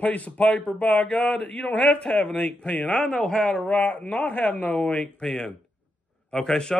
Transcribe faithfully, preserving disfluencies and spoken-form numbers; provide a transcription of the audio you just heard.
Piece of paper, by God. You don't have to have an ink pen. I know how to write and not have no ink pen. Okay, show.